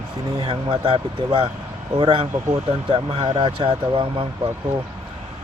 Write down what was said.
Sinehaṃ mātā pitā va orahaṃ pabodhañca mahārājā tvaṃ maṃ